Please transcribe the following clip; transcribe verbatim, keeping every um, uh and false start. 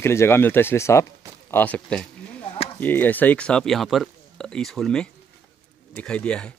के लिए जगह मिलता है, इसलिए सांप आ सकता है। ये ऐसा एक सांप यहाँ पर इस होल में दिखाई दिया है।